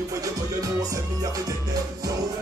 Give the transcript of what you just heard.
Where you go, you know, send me up to take them. No.